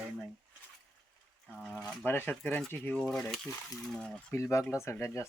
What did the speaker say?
काही नाही. बऱ्याच शेतकऱ्यांची ही ओरड आहे की पिलबागला सगळ्यात जास्त.